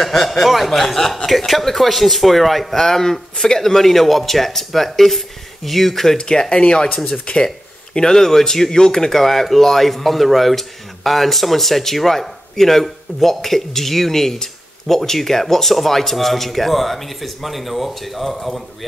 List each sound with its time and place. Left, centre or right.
0.0 s speech: centre
0.4 s speech: centre
0.7 s speech: centre
6.1 s speech: left
7.9 s speech: centre
9.2 s speech: centre